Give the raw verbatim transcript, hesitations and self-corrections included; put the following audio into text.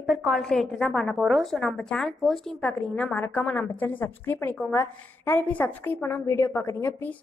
Paper calculator தான் பண்ண போகிறோம். ஸோ நம்ம channel first time பார்க்குறீங்கன்னா மறக்காமல் நம்ம சேனல் சப்ஸ்கிரைப் பண்ணிக்கோங்க. நிறைய பேர் சப்ஸ்கிரைப் பண்ணாமல் வீடியோ பார்க்குறீங்க, ப்ளீஸ்.